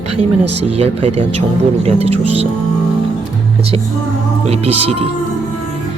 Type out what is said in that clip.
파이 마이너스 2알파에 대한 정보를 우리한테 줬어. 그치? 여기 BCD.